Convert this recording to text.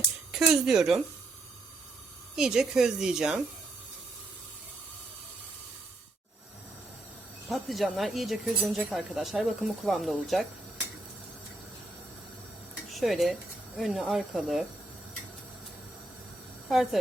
Közlüyorum. İyice közleyeceğim. Patlıcanlar iyice közlenecek arkadaşlar. Bakın bu kıvamda olacak. Şöyle önlü arkalı her